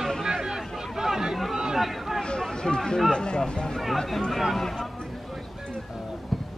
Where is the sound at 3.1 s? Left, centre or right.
Left.